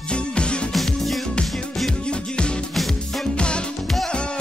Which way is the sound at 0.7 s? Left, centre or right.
Centre.